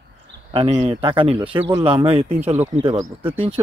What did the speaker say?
মানে টাকা নিল। সে বললো আমি 300 লোক নিতে পারবো। তো 300